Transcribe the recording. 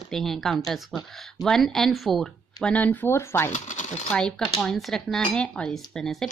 हैं काउंटर्स को। 1 and 4, 1 and 4 5, तो 5 का कॉइन्स रखना है और इस तरह से।